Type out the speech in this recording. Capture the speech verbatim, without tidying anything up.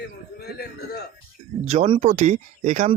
জনপ্রতি এখান।